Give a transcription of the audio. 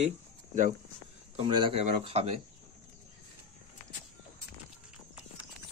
যাও তোমরা দেখো এবারও খাবে।